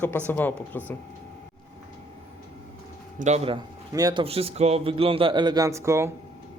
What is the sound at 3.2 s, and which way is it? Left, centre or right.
Speech, right.